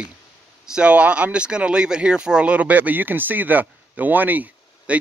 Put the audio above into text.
So I'm just going to leave it here for a little bit, but you can see the one they